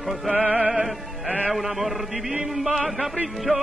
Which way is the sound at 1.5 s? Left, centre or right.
Centre.